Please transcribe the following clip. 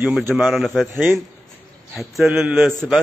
يوم الجمعة رانا فاتحين حتى لل7.